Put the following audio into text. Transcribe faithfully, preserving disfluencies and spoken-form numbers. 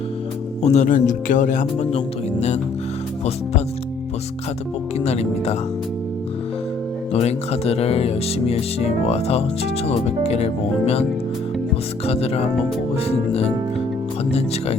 오늘은 육 개월에 한 번 정도 있는 보스파드, 보스카드 뽑기 날입니다. 노랭카드를 열심히 열심히 모아서 칠천오백 개를 모으면 보스카드를 한번 뽑을 수 있는 컨텐츠가.